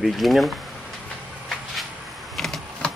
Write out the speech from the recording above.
Beginning.